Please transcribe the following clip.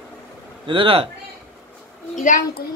ఇలారా. ఇదా అంకుల్.